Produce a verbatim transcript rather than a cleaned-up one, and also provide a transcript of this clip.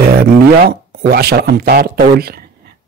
مئة وعشرة أمتار طول.